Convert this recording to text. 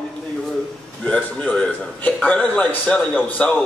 You asking me or asking him? Bro, that's like selling your soul.